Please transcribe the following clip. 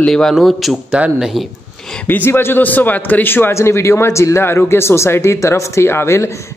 લેવાનું ચૂકતા નહીં. બીજી બાજુ દોસ્તો, વાત કરીશું આજની વિડીયોમાં જિલ્લા આરોગ્ય સોસાયટી તરફથી આવેલ.